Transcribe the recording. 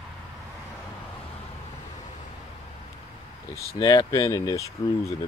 They snap in and there's screws in the